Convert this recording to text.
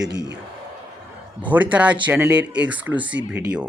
ভোরতারা চ্যানেলের exclusive video.